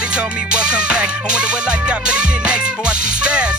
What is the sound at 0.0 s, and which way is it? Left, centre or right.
Music, centre.